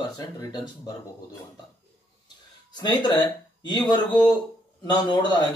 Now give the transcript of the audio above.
Returns ಬರಬಹುದು ಅಂತ. ಸ್ನೇಹಿತರೆ, ಈವರೆಗೂ ನಾವು ನೋಡಿದ ಹಾಗೆ.